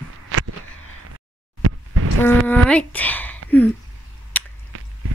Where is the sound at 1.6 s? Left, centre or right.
Right.